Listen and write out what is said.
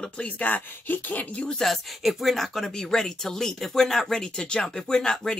To please God. He can't use us if we're not going to be ready to leap, if we're not ready to jump, if we're not ready.